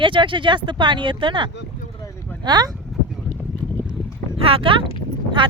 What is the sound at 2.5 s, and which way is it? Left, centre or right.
Speech, right.